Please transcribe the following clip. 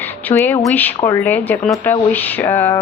ছুঁয়ে উইশ করলে, যে কোনো একটা উইশ।